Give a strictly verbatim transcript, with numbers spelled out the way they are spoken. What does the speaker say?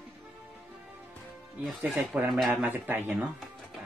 Y ustedes ahí podrán ver más detalle, ¿no?